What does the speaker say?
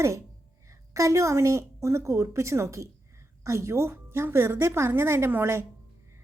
കല്ലു അവനെ ഒന്ന് കൂർപ്പിച്ചു നോക്കി. അയ്യോ, ഞാൻ വെറുതെ പറഞ്ഞതാ എന്റെ മോളെ.